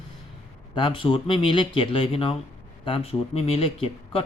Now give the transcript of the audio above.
ตามสูตรไม่มีเลข7เลยพี่น้อง ตามสูตรไม่มีเลข7ก็